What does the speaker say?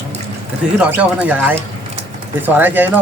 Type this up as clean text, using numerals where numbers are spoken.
ก็ถือดอกเจ้าคนนั้นอยากอาย ไปสอนอะไรเจ้าเนาะ